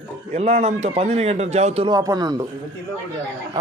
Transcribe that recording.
ಎಲ್ಲ ನಮ್ತ 15 ಗಂಟೆ ಜಾವತಲು ಓಪನ್ ಉಂಡು.